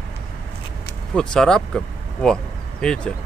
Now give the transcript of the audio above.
Вот царапка. Во, видите?